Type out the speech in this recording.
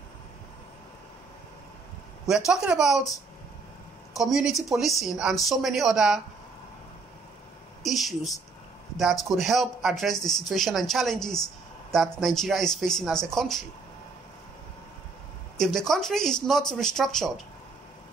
We are talking about community policing and so many other issues that could help address the situation and challenges that Nigeria is facing as a country. If the country is not restructured,